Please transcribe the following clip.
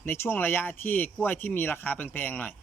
ในช่วงระยะที่กล้วยที่มีราคาแพงๆหน่อย